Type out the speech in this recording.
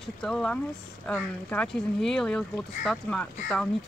Te lang is. Karachi is een heel, heel grote stad, maar totaal niet.